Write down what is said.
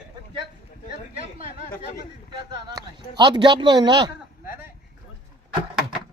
आत गॅप नाही ना.